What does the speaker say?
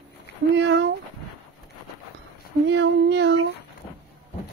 Meow. Meow, meow.